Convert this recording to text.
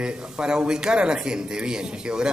Para ubicar a la gente bien,